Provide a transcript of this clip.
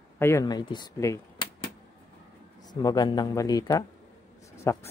Ayun, may display. So, magandang balita.